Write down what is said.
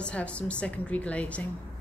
Have some secondary glazing.